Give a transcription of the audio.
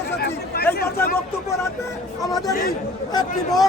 এই পর্যায়ে বক্তব্য রাখবে আমাদের একটি।